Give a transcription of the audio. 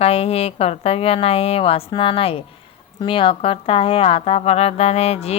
काहीही कर्तव्य नाही, वासना नाही. मी अकर्ता आहे. आता प्रारब्धाने जी.